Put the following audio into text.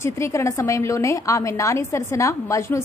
చిత్రీకరణ సమయంలోనే ఆమె నాని సరసన మజ్ను.